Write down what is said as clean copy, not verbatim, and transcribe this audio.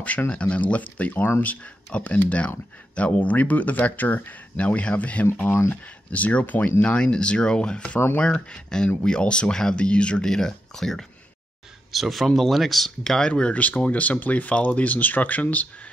Option and then lift the arms up and down. That will reboot the Vector. Now we have him on 0.90 firmware, and we also have the user data cleared. So from the Linux guide, we are just going to simply follow these instructions.